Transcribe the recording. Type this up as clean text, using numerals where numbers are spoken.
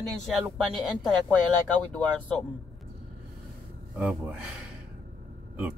And then she a look on the entire choir like how we do or something. Oh boy. Look.